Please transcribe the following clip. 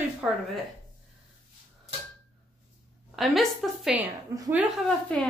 Part of it. I missed the fan. We don't have a fan.